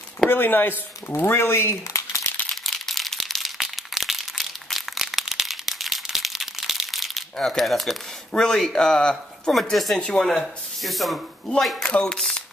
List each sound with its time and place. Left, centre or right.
0.3 s speech: left
2.5 s a sound: centre
7.3 s speech: centre
9.5 s speech: centre
10.3 s speech: centre
11.9 s speech: centre